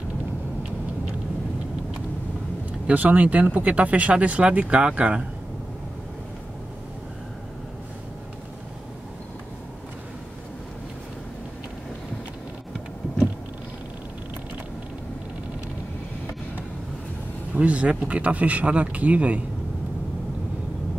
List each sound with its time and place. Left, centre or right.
2.9 s speech: right
17.6 s speech: right